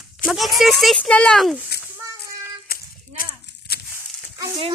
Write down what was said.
Mag-exercise na lang.